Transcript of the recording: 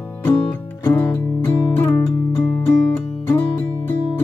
(no speech)